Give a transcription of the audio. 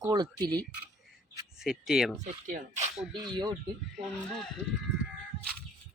കൊളുത്തില് set ചെയ്യണം. Set ചെയ്യണം. പൊടിയോ ഇട്ട് കൊണ്ടിട്ട്.